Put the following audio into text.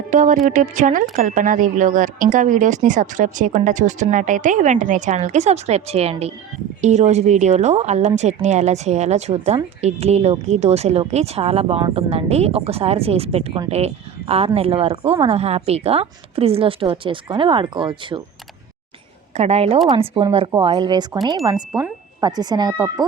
To our YouTube channel Kalpana the vlogger. ఇంకా వీడియోస్ని subscribe చేయకుండా చూస్తున్నట్టయితే వెంటనే ఛానల్కి సబ్స్క్రైబ్ చేయండి. ఈరోజు వీడియోలో అల్లం చట్నీ ఎలా చేయాలో చూద్దాం. ఇడ్లీలోకి, దోశలోకి చాలా బాగుంటుందండి. ఒకసారి చేసి పెట్టుకుంటే 6 నెలల వరకు మనం హ్యాపీగా ఫ్రిడ్జ్లో స్టోర్ చేసుకొని వాడుకోవచ్చు. కడాయిలో 1 స్పూన్ వరకు ఆయిల్ వేసుకొని 1 స్పూన్ పచ్చిశనగపప్పు,